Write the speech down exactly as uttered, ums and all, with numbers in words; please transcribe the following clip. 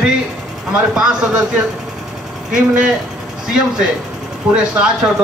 भी हमारे पांच सदस्यीय टीम ने सीएम से पूरे साक्ष्य और।